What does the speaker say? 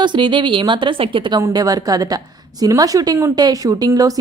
శ్రీదేవి ఏమాత్రం సఖ్యతగా ఉండేవారు కాదట. సినిమా షూటింగ్ ఉంటే షూటింగ్లో.